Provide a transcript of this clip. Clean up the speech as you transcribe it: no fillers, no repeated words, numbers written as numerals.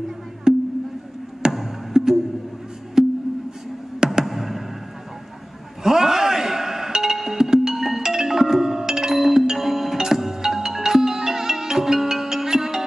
เฮ้ย